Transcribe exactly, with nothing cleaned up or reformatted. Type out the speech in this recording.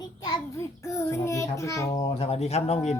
สวัสดีครับทุกคน สวัสดีครับน้องวิน